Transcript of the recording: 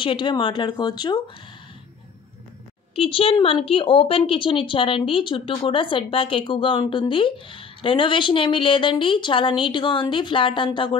మాట్లాడుకోవచ్చు. కిచెన్ మనకి open kitchen ఇచ్చారండి. చుట్టూ కూడా సెట్ బ్యాక్ ఎక్కువగా ఉంటుంది. రెనోవేషన్ ఏమీ లేదండి. చాలా నీట్గా ఉంది ఫ్లాట్ అంతా కూడా.